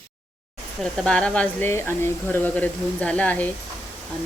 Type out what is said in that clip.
तर आता 12 वाजले आणि घर वगैरे धुवून झालं आहे. आणि